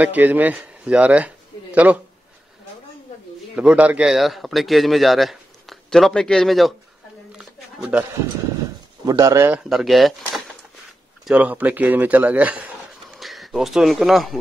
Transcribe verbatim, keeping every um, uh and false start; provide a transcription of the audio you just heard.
Cage में जा रहा है। चलो, वो डर गया यार, अपने केज में जा रहा है। चलो अपने केज में जाओ। वो डर वो डर रहा है, डर गया है। चलो अपने केज में चला गया। दोस्तों इनको ना।